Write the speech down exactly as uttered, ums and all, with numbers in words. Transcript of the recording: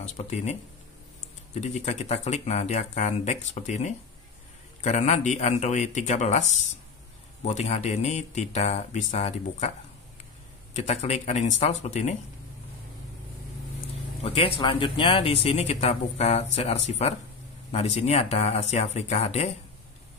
Seperti ini. Jadi jika kita klik, nah dia akan back seperti ini. Karena di Android tiga belas Booting H D ini tidak bisa dibuka. Kita klik uninstall seperti ini. Oke, selanjutnya di sini kita buka ZArchiver. Nah, di sini ada Asia Afrika H D.